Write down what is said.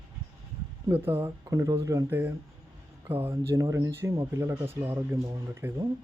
గత కొన్ని రోజులు అంటే ఒక జనవరి నుంచి మా పిల్లలకు అసలు ఆరోగ్యం బాగుండట్లేదు.